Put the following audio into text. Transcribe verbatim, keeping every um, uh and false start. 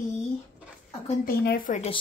A container for the